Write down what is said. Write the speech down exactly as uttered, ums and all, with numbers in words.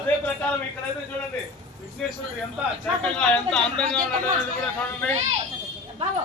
అదే ప్రకారం ఇక్కడైతే చూడండి, విఘ్నేశ్వరుడు ఎంత చక్కగా, ఎంత అందంగా ఉన్నాడు అనేది కూడా చూడండి.